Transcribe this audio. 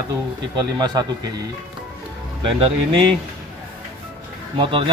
Tipe 51 GI. Blender ini motornya.